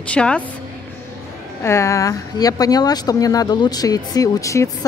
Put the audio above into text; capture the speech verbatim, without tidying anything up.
Сейчас э, я поняла, что мне надо лучше идти учиться.